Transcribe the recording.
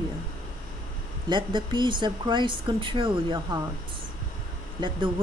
Let the peace of Christ control your hearts. Let the